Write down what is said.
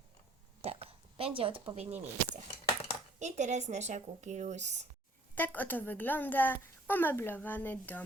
Tak, będzie odpowiednie miejsce. I teraz nasza Cookie Luz. Tak oto wygląda umeblowany dom.